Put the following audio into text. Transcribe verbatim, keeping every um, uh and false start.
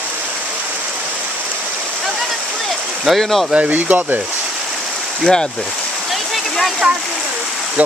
I'm gonna slip. No, you're not, baby. You got this. You have this. Let me take a breather. You have five fingers. You got